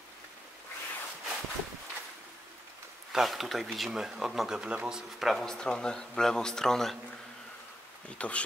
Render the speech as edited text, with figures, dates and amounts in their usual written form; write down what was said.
Tak, tutaj widzimy odnogę w lewą, w prawą stronę, w lewą stronę i to wszystko.